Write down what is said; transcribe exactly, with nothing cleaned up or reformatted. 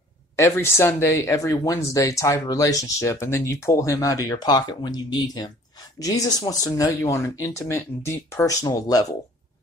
every Sunday, every Wednesday type relationship, and then you pull him out of your pocket when you need him. Jesus wants to know you on an intimate and deep personal level.